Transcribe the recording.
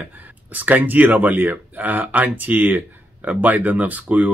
Скандировали антибайденовскую